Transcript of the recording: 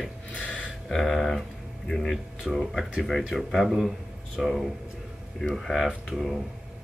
You need to activate your Pebble, so you have to